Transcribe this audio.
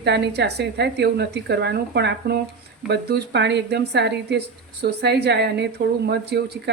તારની ચાસણી થાય તેવું નથી કરવાનું, પણ આપણું બધું જ પાણી એકદમ સારી રીતે શોષાઈ જાય અને થોડું મધ જેવું ચીકા.